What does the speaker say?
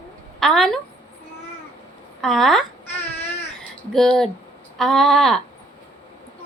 ఆను. ఆ. గుడ్. ఆ.